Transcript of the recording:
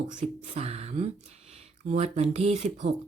63 งวดวันที่ 16